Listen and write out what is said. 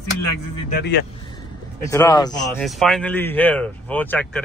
Lexus इधर ही है। It's finally here. वो चेक करें।